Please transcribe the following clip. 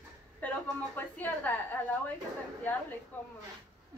Pero como pues sí, al agua hay que tantearle como.